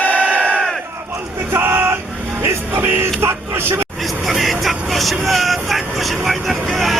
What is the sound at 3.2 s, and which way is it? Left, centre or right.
Vehicle, right.